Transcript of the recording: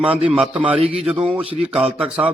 دی مت ماری گئی جدوں شری اکال تخت صاحب۔